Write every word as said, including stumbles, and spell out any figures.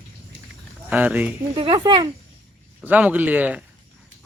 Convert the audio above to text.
আরে। নিতে গেছেন? যামু কি লিগে?